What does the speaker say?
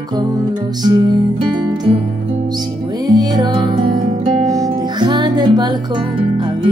Con lo siento, si muero, dejad el balcón.